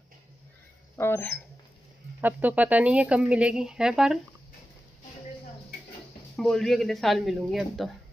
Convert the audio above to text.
और अब तो पता नहीं है कब मिलेगी, है पारुल? बोल रही है अगले साल मिलूंगी अब तो।